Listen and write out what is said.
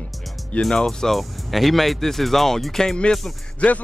You know, so, and he made this his own. You can't miss him. Just